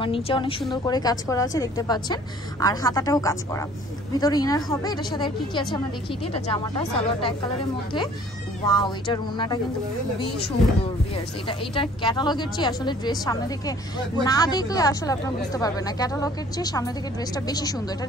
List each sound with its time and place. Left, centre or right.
0.0 s a woman's voice: centre
8.6 s a woman's voice: centre
11.4 s a woman's voice: centre